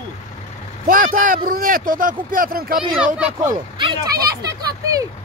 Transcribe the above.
Fata aia brunetă, o dat cu piatră în cabină, uite acolo. Aici este copii!